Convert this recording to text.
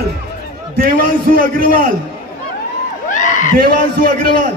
Devanshu Agarwal, Devanshu Agarwal.